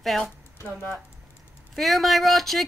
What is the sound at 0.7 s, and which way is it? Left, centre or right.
Speech, left.